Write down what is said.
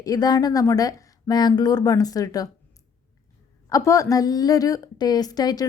ഇതാണ് നമ്മുടെ മാംഗ്ലൂർ ബൺസ് കേട്ടോ. അപ്പോൾ നല്ലൊരു ടേസ്റ്റായിട്ടുള്ള.